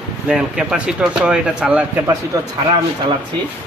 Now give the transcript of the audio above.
দেখেন ক্যাপাসিটর সহ এটা ক্যাপাসিটর ছাড়া আমি চালাচ্ছি।